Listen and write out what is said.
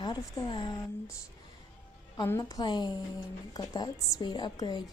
Out of the lounge, on the plane, got that sweet upgrade.